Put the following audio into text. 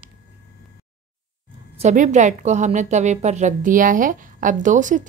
सभी ब्रेड को हमने तवे पर रख दिया है। अब 2 से